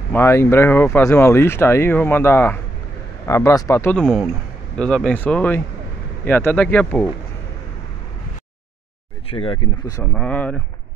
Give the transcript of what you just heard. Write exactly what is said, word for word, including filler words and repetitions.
Mas em breve eu vou fazer uma lista aí, eu vou mandar abraço para todo mundo. Deus abençoe e até daqui a pouco. Vou chegar aqui no funcionário.